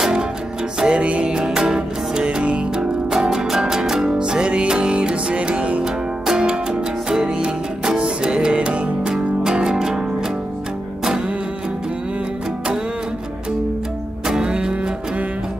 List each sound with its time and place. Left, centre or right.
0.7 s music: right
2.2 s music: right
4.1 s music: right
5.9 s music: centre
9.1 s music: centre
11.1 s music: centre
14.2 s music: centre
14.5 s music: right